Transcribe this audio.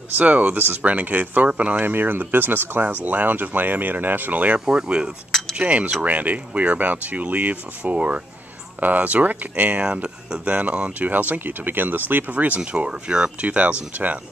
So, this is Brandon K. Thorpe, and I am here in the business class lounge of Miami International Airport with James Randi. We are about to leave for Zurich and then on to Helsinki to begin the Sleep of Reason tour of Europe 2010.